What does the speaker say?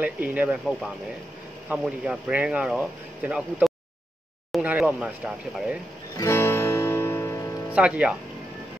လည်း A နဲ့ပဲမှုတ်ပါမယ်။ Harmonica brand ကတော့ကျွန်တော်အခုသုံးထားတဲ့ Master ဖြစ်ပါတယ်။စကြည့်အောင်။